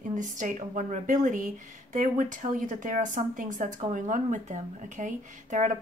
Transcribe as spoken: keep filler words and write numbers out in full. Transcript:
in this state of vulnerability, they would tell you that there are some things that's going on with them, okay? They're at a